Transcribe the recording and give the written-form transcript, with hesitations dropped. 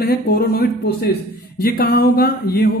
है coronoid process. ये कहाँ होगा? ये होगा।